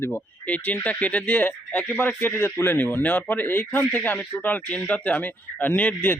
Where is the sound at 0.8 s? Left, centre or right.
Left.